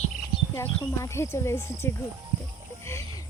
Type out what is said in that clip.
দেখো মাঠে চলে এসেছে ঘুরতে।